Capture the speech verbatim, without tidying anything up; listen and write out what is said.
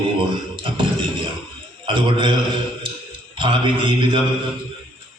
അഭ്യർത്ഥിക്കുക. അതുകൊണ്ട് ഭാവി ജീവിതം.